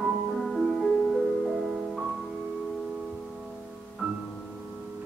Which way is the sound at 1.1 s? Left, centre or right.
Centre.